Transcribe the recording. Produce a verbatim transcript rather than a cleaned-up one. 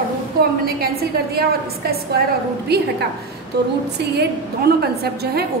Root को हमने cancel कर दिया और इसका स्क्वायर और रूट भी हटा, तो रूट से ये दोनों कंसेप्ट जो है।